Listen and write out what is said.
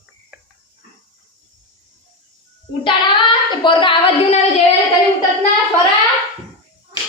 उठा ना, ते पोरगा आवाज देऊन आले जेवायला तरी उठत ना स्वरा.